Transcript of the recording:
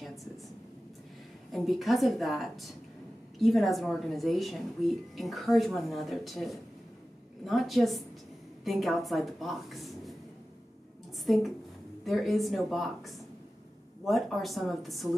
Chances. And because of that, even as an organization, we encourage one another to not just think outside the box. Let's think there is no box. What are some of the solutions?